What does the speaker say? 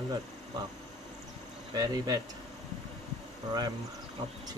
Wow, very bad. RAM.